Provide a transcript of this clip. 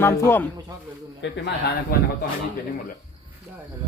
น้ำท่วม เป็นมาตรฐานนะทุกวันเขาต้องให้รีบเปลี่ยนให้หมดเลย ได้